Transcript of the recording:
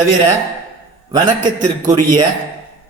தவிர வணக்கத்திற்குரிய.